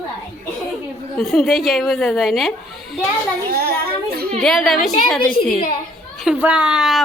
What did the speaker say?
দেখে বোঝা যায় না, ডেলটা বেশি স্বাদ হয়েছে। বা।